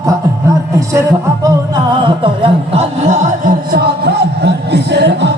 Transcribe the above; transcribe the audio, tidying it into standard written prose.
তার কিসের ভাবনা? দয়াল আল্লাহ যার সখা, তার কিসের।